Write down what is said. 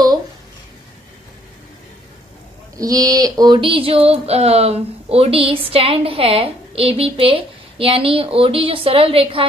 ये ओडी जो OD stand है एबी पे, यानी ओडी जो सरल रेखा।